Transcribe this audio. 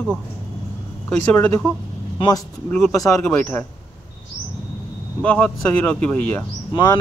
देखो कैसे बैठा, देखो मस्त बिल्कुल पसार के बैठा है। बहुत सही रॉकी भैया, मान।